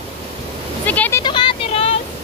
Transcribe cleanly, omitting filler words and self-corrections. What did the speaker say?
Sige, dito ka, Ate Rose.